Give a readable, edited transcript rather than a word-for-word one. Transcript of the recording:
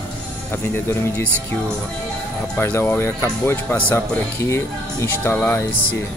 A vendedora me disse que o rapaz da Huawei acabou de passar por aqui e instalar esse